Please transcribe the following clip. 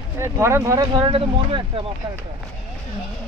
ধরেন ধরেন ধরেন, তো মরবে একটা মাঝখানে একটা।